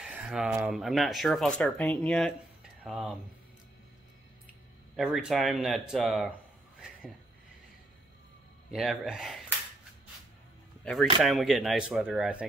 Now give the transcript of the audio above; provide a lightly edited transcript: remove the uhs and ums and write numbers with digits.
I'm not sure if I'll start painting yet. Every time that, yeah, every time we get nice weather, I think.